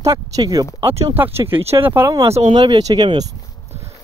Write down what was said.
Tak çekiyor. Atıyorsun, tak çekiyor. İçeride param varsa onları bile çekemiyorsun.